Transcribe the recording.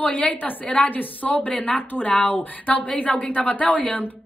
Colheita será de sobrenatural. Talvez alguém estava até olhando.